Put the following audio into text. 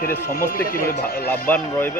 ସମସ୍ତେ କିଭଳି ଲାଭବାନ ରହିବେ।